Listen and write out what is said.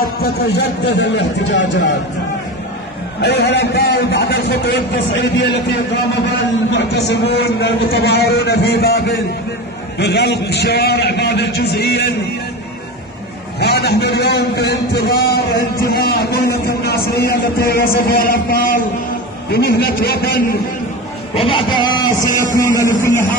تتجدد الاحتجاجات. أيها الأبطال، بعد الخطوة التصعيدية التي قام بها المعتصمون المتظاهرون في بابل بغلق شوارع بابل جزئيا، ها نحن اليوم بانتظار انتهاء مهلة الناصرية التي وصفها الأبطال بمهلة وطن، وبعدها سيكون لكل.